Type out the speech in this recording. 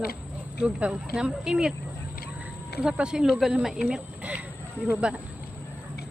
Lugaw na mainit. Masarap kasi yung lugaw na mainit. Di ba?